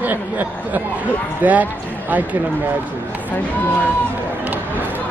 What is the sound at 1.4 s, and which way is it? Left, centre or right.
Speech, right.